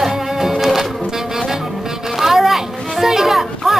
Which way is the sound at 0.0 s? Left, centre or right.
Centre.